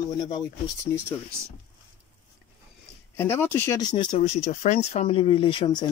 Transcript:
Whenever we post new stories. Endeavor to share these new stories with your friends, family, relations, and